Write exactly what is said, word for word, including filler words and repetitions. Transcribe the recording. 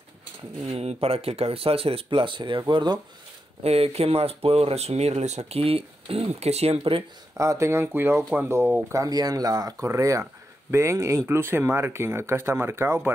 mm, para que el cabezal se desplace, ¿de acuerdo? Eh, ¿Qué más puedo resumirles aquí? Que siempre, ah, tengan cuidado cuando cambian la correa. Ven, e incluso marquen, acá está marcado para